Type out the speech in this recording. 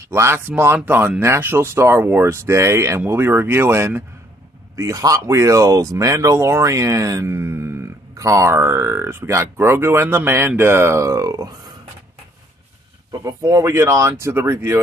Last month on National Star Wars Day, and we'll be reviewing the Hot Wheels Mandalorian cars. We got Grogu and the Mando. But before we get on to the review,